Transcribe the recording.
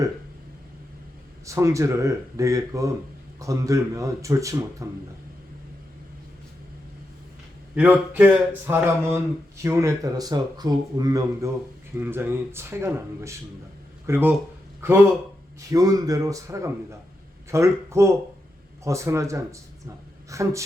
성질을 내게끔 건들면 좋지 못합니다. 이렇게 사람은 기운에 따라서 그 운명도 굉장히 차이가 나는 것입니다. 그리고 그 기운대로 살아갑니다. 결코 벗어나지 않습니다. 한.